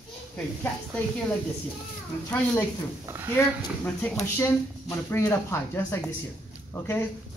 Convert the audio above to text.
Okay, you can't stay here like this here. I'm gonna turn your leg through. Here, I'm gonna take my shin, I'm gonna bring it up high, just like this here. Okay?